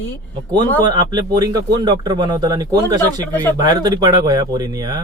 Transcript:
मग कोण कोण आपल्या पोरींका कोण डॉक्टर बनवताला आणि कोण कशाक शिकवी? बाहेर तरी पडाक होया पोरींनी हा.